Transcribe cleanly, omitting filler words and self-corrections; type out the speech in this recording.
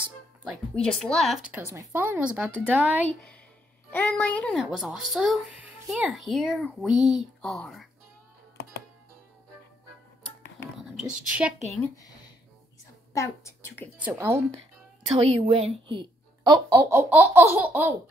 Like, we just left because my phone was about to die and my internet was off. So, yeah, here we are. Hold on, I'm just checking. He's about to get, so I'll tell you when he, oh.